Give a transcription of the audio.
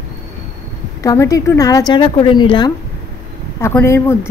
Tomato একটু নাড়াচাড়া করে নিলাম। এখন এর মধ্যে